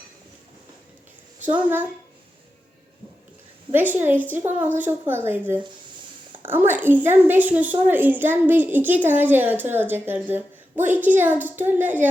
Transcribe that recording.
Sonra 5 gün elektrik olmaması çok fazlaydı. Ama ilden 5 gün sonra ilden iki tane jeneratör alacaklardı. Bu iki jeneratörle.